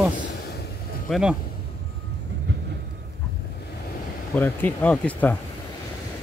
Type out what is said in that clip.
Bueno, por aquí, oh, aquí está.